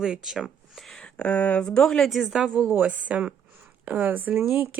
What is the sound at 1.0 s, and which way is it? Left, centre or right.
Speech, left.